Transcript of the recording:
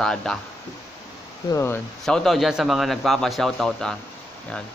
Yun. Shoutout dyan sa mga nagpapa-shoutout ah. Yan.